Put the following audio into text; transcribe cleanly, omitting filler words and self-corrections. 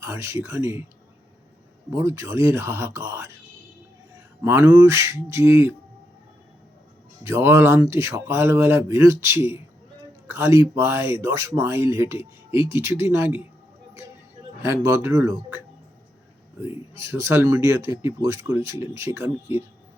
আর সেখানে বড় জলের হাহাকার। মানুষ যে জল আনতে সকালবেলা বেরোচ্ছে খালি পায়ে 10 মাইল হেঁটে। এই কিছুদিন আগে এক ভদ্রলোক ওই সোশ্যাল মিডিয়াতে একটি পোস্ট করেছিলেন, সেখানকার।